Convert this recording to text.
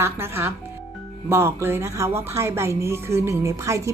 รักนะคะ บอกเลยนะคะว่าไพ่ใบนี้คือหนึ่งในไพ่ที่